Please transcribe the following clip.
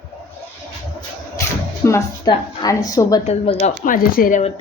मस्त. आणि सोबतच बघा माझ्या चेहऱ्यावरती.